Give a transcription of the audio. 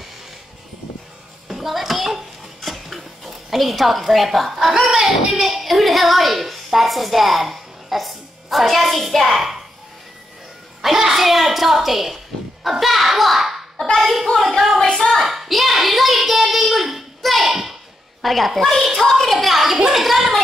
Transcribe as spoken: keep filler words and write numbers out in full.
You gonna let me in? I need to talk to Grandpa. Uh, who the hell are you? That's his dad. That's oh, Jesse's dad. I need to sit down and talk to you. About what? About you pulling a gun on my son. Yeah, you know your damn thing was great. I got this. What are you talking about? You put a gun on my